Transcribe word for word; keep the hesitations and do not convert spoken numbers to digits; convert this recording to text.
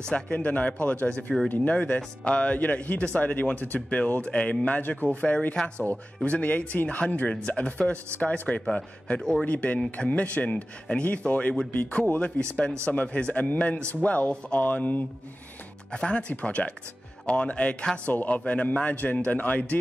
Second, and I apologize if you already know this, uh, you know, he decided he wanted to build a magical fairy castle. It was in the eighteen hundreds, the first skyscraper had already been commissioned, and he thought it would be cool if he spent some of his immense wealth on a vanity project, on a castle of an imagined and ideal.